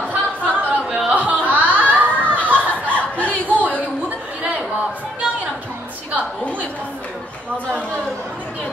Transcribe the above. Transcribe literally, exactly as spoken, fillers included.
사랑스럽더라고요. 아. 그리고 여기 오는 길에 와, 풍경이랑 경치가 너무 예뻤어요. 맞아요. 오는 길에.